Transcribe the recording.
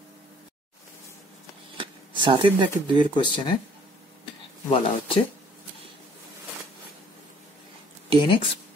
সাতের দাগের দুইয়ের কোশ্চেনে বলা হচ্ছে 10x।